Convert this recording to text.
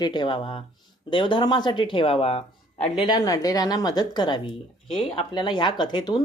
ठेवावा, देवधर्मासाठी ठेवावा, अडलेल्या नडलेल्यांना मदत करावी, हे आपल्याला ह्या कथेतून.